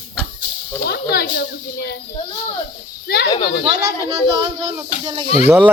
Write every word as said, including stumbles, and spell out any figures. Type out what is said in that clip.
জল।